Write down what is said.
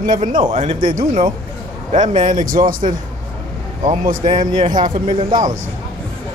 Never know. And if they do know, that man exhausted almost damn near $500,000.